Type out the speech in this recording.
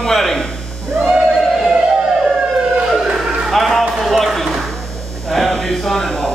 Wedding. I'm awful lucky to have a new son-in-law.